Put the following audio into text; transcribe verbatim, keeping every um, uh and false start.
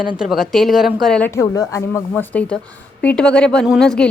नंतर बघा, तेल गरम करायला ठेवलं आणि मग मस्त इथं पीठ वगैरे बनवूनच गेली.